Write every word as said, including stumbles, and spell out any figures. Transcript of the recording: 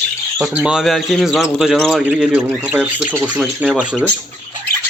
Bakın mavi erkeğimiz var. Bu da canavar gibi geliyor. Bunun kafa yapısı da çok hoşuma gitmeye başladı.